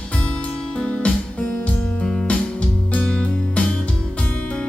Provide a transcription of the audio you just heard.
(no speech)